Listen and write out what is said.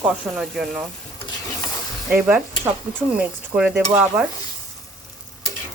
কষানোর জন্য। এবার সব কিছু মিক্সড করে দেব আবার।